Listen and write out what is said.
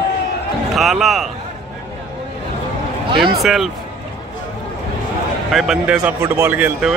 थाला हिमसेल्फ। भाई बंदे सब फुटबॉल खेलते हुए।